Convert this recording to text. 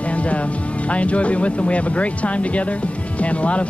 And I enjoy being with them. We have a great time together and a lot of